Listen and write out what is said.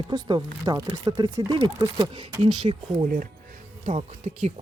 Просто, да, 339, просто інший колір. Так, такі.